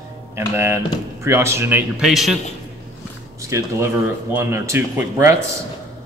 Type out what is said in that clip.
And then pre-oxygenate your patient. Just deliver one or two quick breaths.